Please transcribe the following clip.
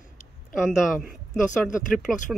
And those are the three plugs from